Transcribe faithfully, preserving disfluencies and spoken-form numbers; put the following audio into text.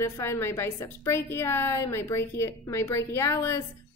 Find my biceps brachii, my, brachi- my brachialis.